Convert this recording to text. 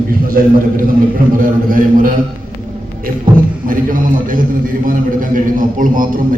ഭീഷ്മാചാര്യന്മാരെ പറ്റി നമ്മൾ എപ്പോഴും പറയാറുണ്ട്. കാര്യം, ഒരാൾ എപ്പം മരിക്കണമെന്ന് അദ്ദേഹത്തിന് തീരുമാനമെടുക്കാൻ കഴിയുന്നു, അപ്പോൾ മാത്രം.